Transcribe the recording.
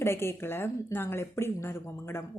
கிடைக்கல நாங்கள் எப்படி உணர்வோம்? எங்களோட.